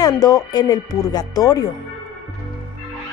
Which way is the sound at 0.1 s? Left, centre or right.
Centre.